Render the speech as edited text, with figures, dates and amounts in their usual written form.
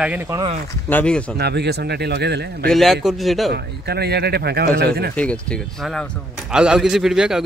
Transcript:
ଲାଗେନି କ'ଣ? ନାଭିଗେସନ। ନାଭିଗେସନଟା ଟିକେ ଲଗେଇଦେଲେ। ଟିକେ ଲ୍ୟାଗ୍ କରୁଛି ସେଇଟା ଆଉ। କାରଣ ଇଆଡ଼େ ଟିକେ ଫାଙ୍କା ଫାଙ୍କା ଲାଗୁଛି ନା। ଠିକ୍ ଅଛି, ଠିକ୍ ଅଛି। ନହେଲେ ଆଉ ସବୁ। ଆଉ କିଛି ଫିଡ଼ବ୍ୟାକ୍ ଆଉ?